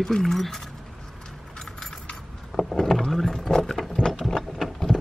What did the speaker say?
Pues no abre. No abre.